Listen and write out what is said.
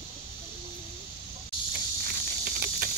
(no speech)